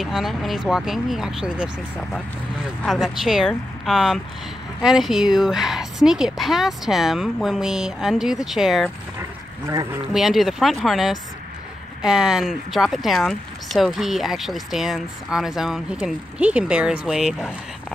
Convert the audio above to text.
On it when he's walking, he actually lifts himself up out of that chair. And if you sneak it past him, when we undo the chair, we undo the front harness and drop it down so he actually stands on his own. He can bear his weight.